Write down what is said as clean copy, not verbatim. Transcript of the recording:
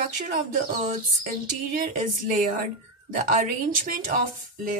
Structure of the Earth's interior is layered. The arrangement of